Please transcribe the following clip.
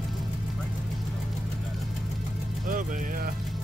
A little bit, yeah.